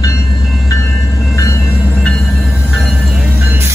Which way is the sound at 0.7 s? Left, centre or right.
Centre.